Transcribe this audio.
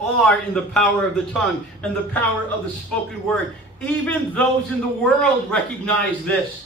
Are in the power of the tongue and the power of the spoken word. Even those in the world recognize this.